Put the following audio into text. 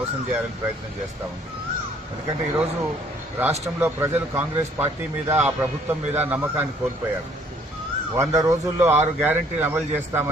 మోసం చేయాలని ప్రయత్నం చేస్తా ఉంది. ఎందుకంటే ఈరోజు రాష్ట్రంలో ప్రజలు కాంగ్రెస్ పార్టీ మీద, ఆ ప్రభుత్వం మీద నమ్మకాన్ని కోల్పోయారు. 100 రోజుల్లో 6 గ్యారంటీలు అమలు చేస్తామని.